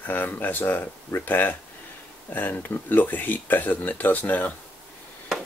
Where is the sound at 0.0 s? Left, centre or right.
Left.